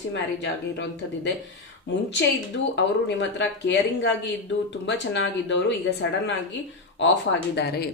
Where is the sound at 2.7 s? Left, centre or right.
Left.